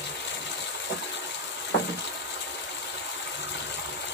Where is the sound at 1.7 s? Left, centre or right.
Left.